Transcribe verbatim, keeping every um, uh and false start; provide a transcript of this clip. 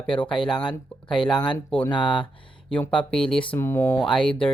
Pero kailangan kailangan po na yung papeles mo either.